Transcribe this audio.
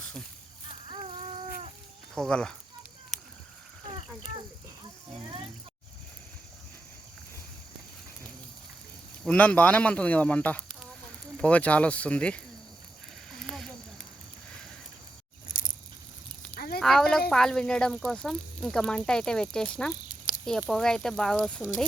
పొగల. ఉండను బాగానే మంటుంది కదా మంట, పొగ చాలా వస్తుంది. ఆవులకు పాలు పిండడం కోసం ఇంకా మంట అయితే పెట్టేసిన. ఇక పొగ అయితే బాగా వస్తుంది.